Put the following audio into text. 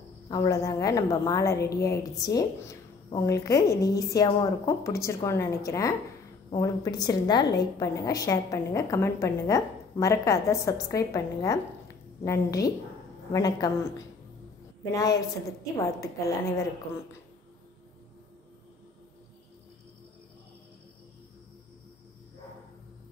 அவ்வளோதாங்க, நம்ம மாலை ரெடி ஆகிடுச்சு. உங்களுக்கு இது ஈஸியாகவும் இருக்கும், பிடிச்சிருக்கும்னு நினைக்கிறேன். உங்களுக்கு பிடிச்சிருந்தால் லைக் பண்ணுங்கள், ஷேர் பண்ணுங்கள், கமெண்ட் பண்ணுங்கள், மறக்காத சப்ஸ்கிரைப் பண்ணுங்கள். நன்றி, வணக்கம். விநாயகர் சதுர்த்தி வாழ்த்துக்கள் அனைவருக்கும்.